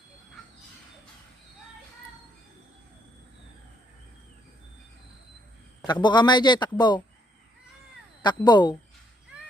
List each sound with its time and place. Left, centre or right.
5.8 s speech: centre
8.2 s speech: centre